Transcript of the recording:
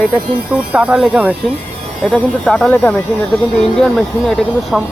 এটা কিন্তু টাটা লেখা মেশিন, এটা কিন্তু টাটা লেখা মেশিন, এটা কিন্তু ইন্ডিয়ান মেশিন, এটা কিন্তু।